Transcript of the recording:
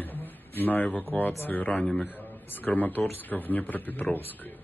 На эвакуации раненых с Краматорска в Днепропетровск.